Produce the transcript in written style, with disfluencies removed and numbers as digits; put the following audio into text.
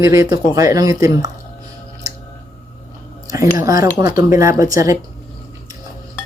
Nirito ko kaya nang itim. Ilang araw ko na itong binabad sa rep.